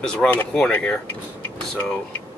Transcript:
Is around the corner here, so.